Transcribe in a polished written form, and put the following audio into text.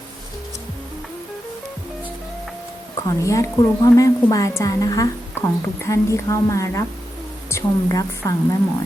ขออนุญาตครูพ่อแม่ครูบาอาจารย์นะคะ ของทุกท่านที่เข้ามารับ ชมรับฟังแม่หมอ